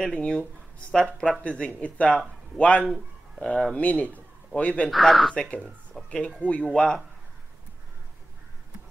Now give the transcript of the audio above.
Telling you, start practicing. It's a 1 minute or even 30 seconds. Okay, who you are.